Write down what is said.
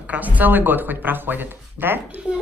Как раз целый год хоть проходит, да?